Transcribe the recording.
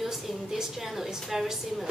Used in this journal is very similar.